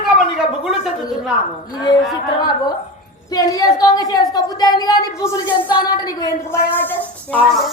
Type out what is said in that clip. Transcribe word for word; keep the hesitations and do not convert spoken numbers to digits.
బుగులు చెందుతున్నాను. ఇదేం చిత్రమాబు, పెళ్లి చేసుకోగా చేసుకో బుద్ధి అయింది కానీ బుగులు చెందుతానంటే నీకు ఎందుకు భయం అయితే? ఆ.